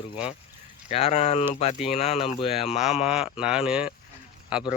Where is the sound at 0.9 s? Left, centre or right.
Centre.